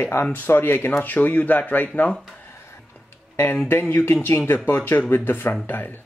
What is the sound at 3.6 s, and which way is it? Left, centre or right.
Speech, left.